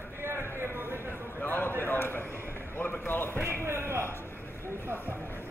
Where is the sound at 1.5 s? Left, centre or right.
Left.